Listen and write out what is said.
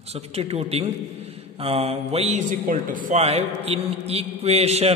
Substituting y is equal to 5 in equation.